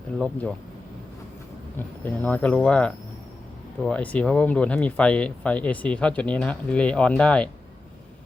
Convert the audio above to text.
เป็นลบอยู่ เป็นอย่างน้อยก็รู้ว่า ตัว IC power module ถ้ามีไฟ AC เข้าจุดนี้นะฮะ relay on ได้